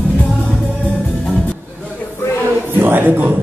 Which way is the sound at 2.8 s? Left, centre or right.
Right.